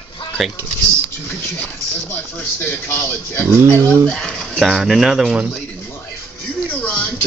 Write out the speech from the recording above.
Crankcase. This is my first day of college ever. Ooh, found another one. Late in life. Do you need a ride?